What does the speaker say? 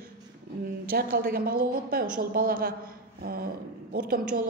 Жайкал деген бала болуп атпайбы, ошол балага ортомчу.